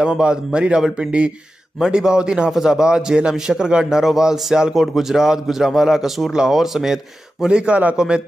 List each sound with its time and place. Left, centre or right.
0.0 s a man's voice: centre